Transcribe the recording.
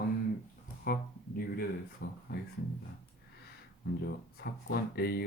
확률에 대해서 하겠습니다. 먼저 사건 A.